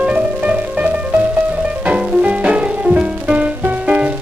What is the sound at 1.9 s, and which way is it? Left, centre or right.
Music, right.